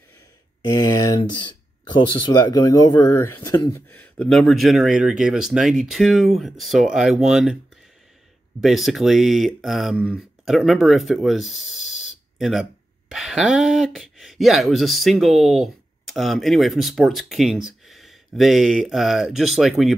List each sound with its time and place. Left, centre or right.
0.7 s speech: centre
8.5 s speech: centre